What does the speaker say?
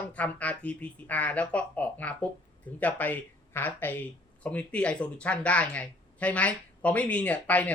ต้องทำ RT-PCR แล้วก็ออกมาปุ๊บ ถึงจะไปหาไอ้ community isolation ได้ไง ใช่ไหม พอไม่มีเนี่ยไปเนี่ย